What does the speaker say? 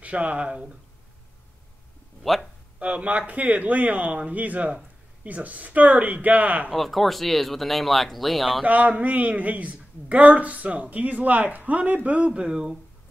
Child. What? My kid, Leon, he's a sturdy guy. Well, of course he is, with a name like Leon. I mean, he's girthsome. He's like Honey Boo Boo.